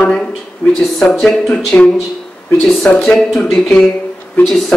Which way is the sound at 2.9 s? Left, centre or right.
Left.